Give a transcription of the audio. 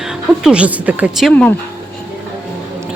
От теж це така тема.